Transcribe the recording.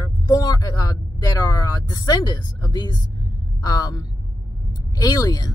That are descendants of these aliens.